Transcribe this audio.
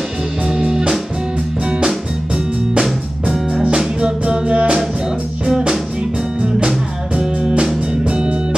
足音が徐々に近くなる。